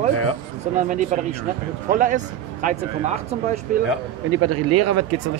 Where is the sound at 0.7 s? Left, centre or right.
Right.